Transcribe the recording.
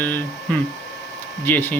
10.